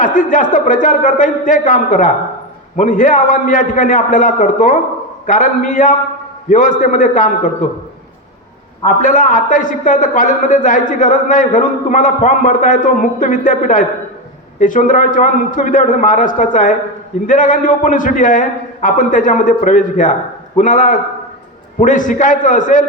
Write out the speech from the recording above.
जास्तीत जास्त प्रचार करता येईल ते काम करा. म्हणून हे आव्हान मी या ठिकाणी आपल्याला करतो, कारण मी या व्यवस्थेमध्ये काम करतो. आपल्याला आताही शिकता येतं, कॉलेजमध्ये जायची गरज नाही, घरून तुम्हाला फॉर्म भरता येतो. मुक्त विद्यापीठ आहेत, यशवंतराव चव्हाण मुक्त विद्यापीठ महाराष्ट्राचं आहे, इंदिरा गांधी ओपन युनिव्हर्सिटी आहे, आपण त्याच्यामध्ये प्रवेश घ्या. कुणाला पुढे शिकायचं असेल.